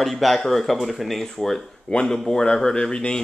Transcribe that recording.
Backer, a couple different names for it. Wonderboard, I've heard every name.